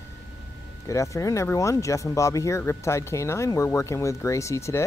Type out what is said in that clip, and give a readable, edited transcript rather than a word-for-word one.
Good afternoon, everyone. Jeff and Bobby here at Riptide K9. We're working with Gracie today.